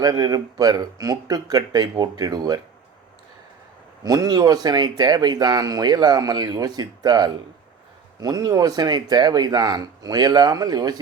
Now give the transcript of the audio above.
இருப்பர் முட்டுக்கட்டை போட்டிடுவர். முன் யோசனை தேவைதான் முயலாமல் யோசித்தால், முன் யோசனை தேவைதான் முயலாமல்.